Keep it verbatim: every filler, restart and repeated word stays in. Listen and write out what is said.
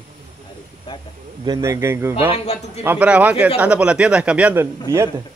Vamos para Juan, que anda por la tienda cambiando el billete.